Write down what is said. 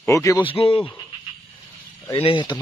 Oke bosku, ini teman.